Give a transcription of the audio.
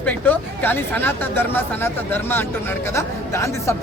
Respect. కానీ సనాతన ధర్మ సనాతన ధర్మ అంటున్నాడు కదా, దాన్ని.